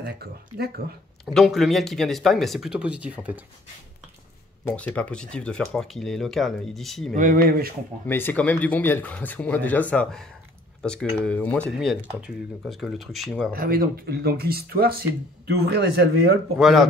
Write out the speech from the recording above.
D'accord, d'accord. Donc le miel qui vient d'Espagne, c'est plutôt positif en fait. Bon, c'est pas positif de faire croire qu'il est local, il est d'ici, mais... Oui, je comprends. Mais c'est quand même du bon miel, quoi. C'est au moins déjà ça. Parce que au moins c'est du miel, parce que le truc chinois. Ah oui, donc l'histoire, c'est d'ouvrir les alvéoles pour voilà,